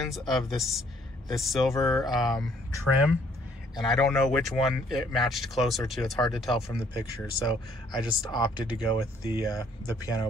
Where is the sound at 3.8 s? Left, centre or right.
Centre.